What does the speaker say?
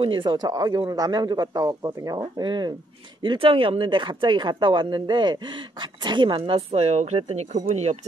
분이서 저기 오늘 남양주 갔다 왔거든요. 예. 일정이 없는데 갑자기 갔다 왔는데 갑자기 만났어요. 그랬더니 그분이 옆집.